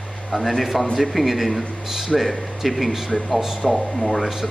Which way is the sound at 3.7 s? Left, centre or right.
Centre.